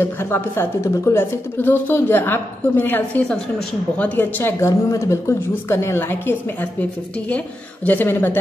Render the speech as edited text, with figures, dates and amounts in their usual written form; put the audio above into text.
जब घर वापस आती हूँ तो बिल्कुल वैसे। तो दोस्तों आपको मेरे ख्याल से सनस्क्रीन लोशन बहुत ही अच्छा है, गर्मियों में तो बिल्कुल यूज़ करने लायक है। इसमें SPF 50 है, जैसे मैंने बताया।